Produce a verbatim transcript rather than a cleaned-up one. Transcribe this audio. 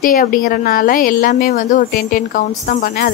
டே அப்படிங்கிறனால எல்லாமே வந்து ஒரு ten ten counts தான் பண்ணேன்.